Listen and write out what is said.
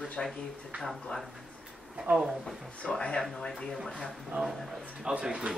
Which I gave to Tom Gladman. Oh. So I have no idea what happened to them. Oh, that's too bad. I'll take the